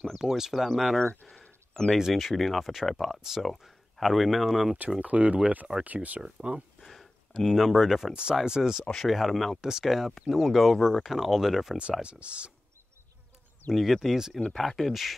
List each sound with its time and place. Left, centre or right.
0.1 s speech: centre
0.7 s speech: centre
2.0 s speech: centre
5.0 s speech: right
6.2 s speech: right
6.8 s a sound: centre
8.1 s speech: right
9.0 s speech: centre
9.6 s speech: centre
12.0 s speech: right
13.7 s speech: centre
14.5 s speech: centre